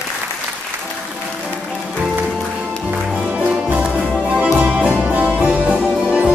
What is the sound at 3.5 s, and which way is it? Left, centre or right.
Music, centre.